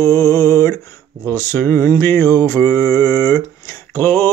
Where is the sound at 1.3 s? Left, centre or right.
Left.